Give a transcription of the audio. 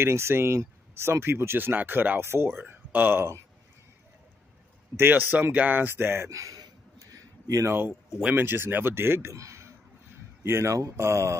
Dating scene, some people just not cut out for it. There are some guys that, you know, women just never digged them, you know.